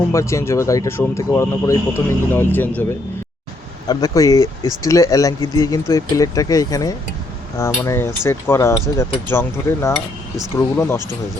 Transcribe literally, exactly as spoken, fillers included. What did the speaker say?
প্রথমবার চেঞ্জ হবে গাড়িটা শোরুম থেকে বাড়ানোর পরে এই প্রথম engine oil change হবে। আর দেখো, এই স্টিলের এলাঙ্কি দিয়ে কিন্তু এই প্লেটটাকে এখানে মানে সেট করা আছে, যাতে জং ধরে না স্ক্রুগুলো নষ্ট হয়ে যায়।